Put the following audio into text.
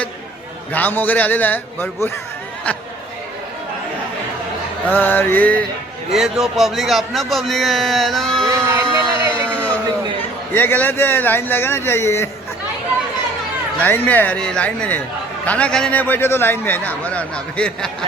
घाम वगैरे आलेला आहे भरपूर. और ये तो पब्लिक, अपना पब्लिक है. हेलो, ये गलत है, लाइन लगाना चाहिए. लाइन में है, अरे लाइन में है. खाना खाने नहीं बैठे तो लाइन में है ना, बराबर ना? फिर.